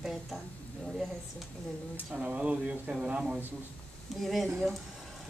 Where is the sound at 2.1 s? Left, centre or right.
Right.